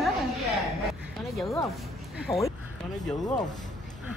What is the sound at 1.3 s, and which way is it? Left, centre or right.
Speech, centre.